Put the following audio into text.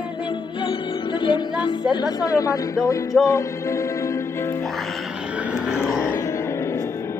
Tienen miedo y en la selva solo mando yo.